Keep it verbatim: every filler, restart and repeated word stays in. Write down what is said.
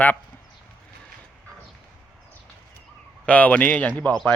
ครับ ก็วันนี้อย่างที่บอกไป